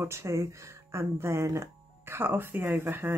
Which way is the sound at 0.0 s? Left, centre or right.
Right.